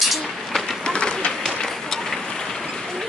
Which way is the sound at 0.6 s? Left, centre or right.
Centre.